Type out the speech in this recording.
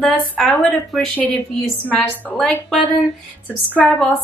Thus, I would appreciate if you smash the like button, subscribe also.